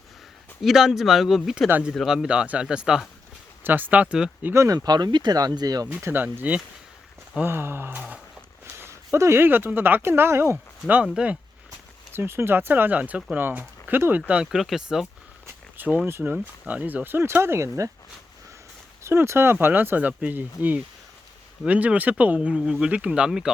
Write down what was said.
이 단지 말고 밑에 단지 들어갑니다. 자, 일단 스타트. 자, 스타트. 이거는 바로 밑에 단지예요. 밑에 단지. 아, 그래도 여기가 좀 더 낫긴 나아요. 나은데 지금 순 자체를 아직 안 쳤구나. 그래도 일단 그렇게 썩 좋은 수는 아니죠. 순을 쳐야 되겠네. 순을 쳐야 밸런스가 잡히지. 이 왠지 모르게 세포가 우글우글 느낌 납니까?